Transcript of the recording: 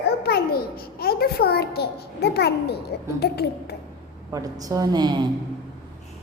പന്നി, ഇത് ഫോർക്ക്, ഇത് പന്നി, ഇത് ക്ലിപ്പ്. പഠിച്ചോനെ.